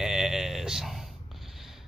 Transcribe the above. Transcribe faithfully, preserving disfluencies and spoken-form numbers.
Yes.